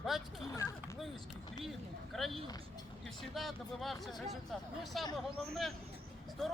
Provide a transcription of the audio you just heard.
Батьків, близьких, рідних, країни і завжди добивався результату. Ну і саме головне, здоров'я.